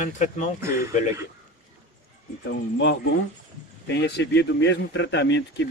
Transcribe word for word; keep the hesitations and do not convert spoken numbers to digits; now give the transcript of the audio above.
Même traitement que Bellaghy. Então, Morgon tem recebido o mesmo tratamento que